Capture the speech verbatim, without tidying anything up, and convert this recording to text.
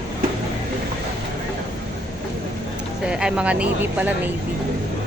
So, ay, mga Navy pala, Navy.